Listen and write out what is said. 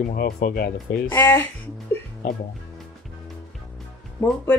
Que morreu afogada, foi isso? É. Tá bom. Morro por